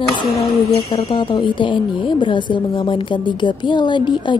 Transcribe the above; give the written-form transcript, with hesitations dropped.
Nasional Yogyakarta atau ITNY berhasil mengamankan 3 Piala di